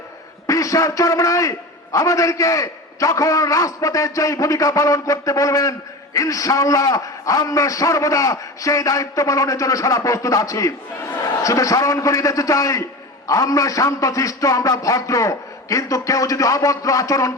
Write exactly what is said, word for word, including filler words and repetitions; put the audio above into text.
পীর সাহেব চরমনাই আমাদেরকে যখন রাজপথে যেই ভূমিকা পালন করতে বলবেন, ইনশাআল্লাহ আমরা সর্বদা সেই দায়িত্ব পালনের জন্য সদা প্রস্তুত আছি। শুধু স্মরণ করিয়ে দিতে চাই, আমরা শান্তশিষ্ট, আমরা ভদ্র, কিন্তু কেউ যদি অভদ্র আচরণ।